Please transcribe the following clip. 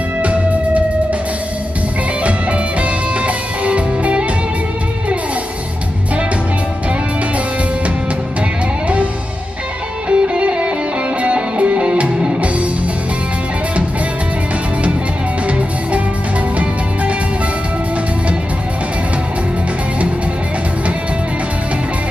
(no speech)